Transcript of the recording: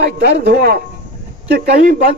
दर्द हुआ कि कहीं बंद।